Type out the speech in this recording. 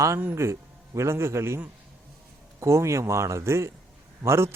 4 விலங்குகளின் கோமியமானது மருத்துவ.